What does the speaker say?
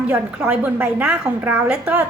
หย่อนคล้อยบนใบหน้าของเราและก็